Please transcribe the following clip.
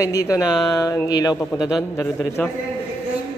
Dito na ang ilaw papunta doon, dire-diretso.